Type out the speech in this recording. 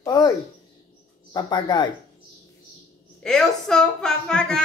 Oi, papagaio. Eu sou o papagaio.